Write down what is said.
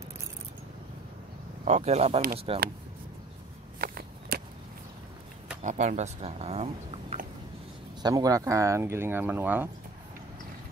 Oke, 18 gram. 18 gram. Saya menggunakan gilingan manual.